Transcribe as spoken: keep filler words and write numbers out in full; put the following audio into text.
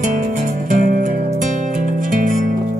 (no speech)